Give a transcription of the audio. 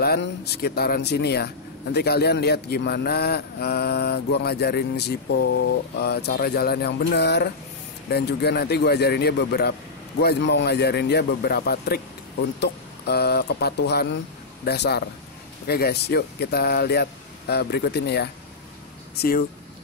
Sekitaran sini ya. Nanti kalian lihat gimana gua ngajarin Zippo cara jalan yang benar, dan juga nanti gua ajarin dia beberapa, gua mau ngajarin dia beberapa trik untuk kepatuhan dasar. Oke guys, yuk kita lihat berikut ini ya. See you.